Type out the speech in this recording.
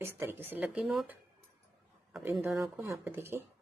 इस तरीके से लग गई नोट। अब इन दोनों को यहाँ पे देखिए।